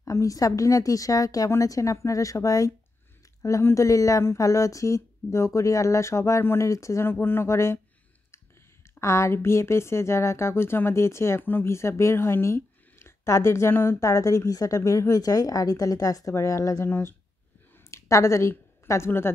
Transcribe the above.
আমি সাবরিনা তিশা। কেমন আছেন আপনারা সবাই? আলহামদুলিল্লাহ আমি ভালো আছি। দোয়া করি আল্লাহ সবার মনের ইচ্ছে যেন পূর্ণ করে। আর ভিএফএসে যারা কাগজ জমা দিয়েছে এখনও ভিসা বের হয়নি, তাদের যেন তাড়াতাড়ি ভিসাটা বের হয়ে যায় আর ইতালিতে আসতে পারে। আল্লাহ যেন তাড়াতাড়ি কাজগুলো তাদের।